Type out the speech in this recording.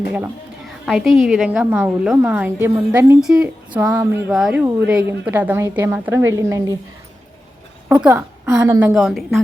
ఉండగలం. అయితే ఈ విధంగా మా ఊళ్ళో మా ఇంటి ముందర నుంచి స్వామివారి ఊరేగింపు రథం అయితే మాత్రం వెళ్ళిందండి. ఒక ఆనందంగా ఉంది నాకు.